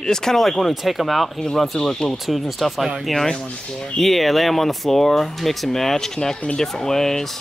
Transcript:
It's kind of like when we take them out, he can run through like little tubes and stuff like, you know. Lay them on the floor. Yeah, lay them on the floor, mix and match, connect them in different ways.